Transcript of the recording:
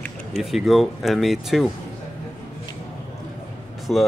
If you go ME2 plus